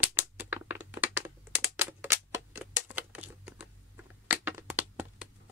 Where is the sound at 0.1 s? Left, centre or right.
Centre.